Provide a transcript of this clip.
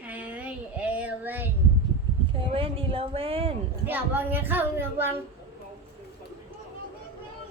เอเว่น เซเว่นอีเลฟเว่น เดี๋ยววังจะเข้าระวัง.